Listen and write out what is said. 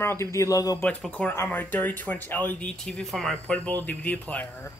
DVD logo, but it's recorded on my 32-inch LED TV from my portable DVD player.